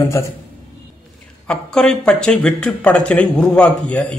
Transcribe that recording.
இருந்தது. அக்கரை பச்சை வெற்றி படத்தினை உருவாக்கிய.